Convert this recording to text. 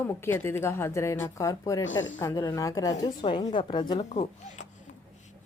ముఖ్య అతిథిగా హాజరైన కార్పొరేటర్ కందుల నాగరాజు స్వయంగా ప్రజలకు.